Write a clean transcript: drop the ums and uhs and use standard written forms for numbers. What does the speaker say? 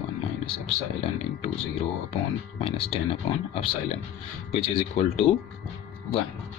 1 minus epsilon into 0 upon minus 10 upon epsilon, which is equal to 1.